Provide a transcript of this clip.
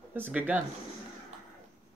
This is a good gun.